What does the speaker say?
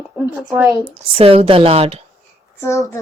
In spirit. Serve the Lord. Serve the